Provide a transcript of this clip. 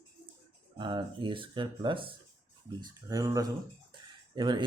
R a square plus b square হয়ে গেল লসাগু। এবার।